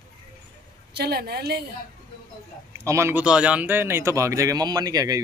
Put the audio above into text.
चलो ना लेगा। अमन को तो आ जान दे, नहीं तो भाग जाएगा। मम्मा नहीं कह गई।